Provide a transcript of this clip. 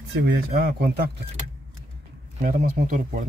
Ce e aici? A, contactul. Mi-a rămas motorul pornit.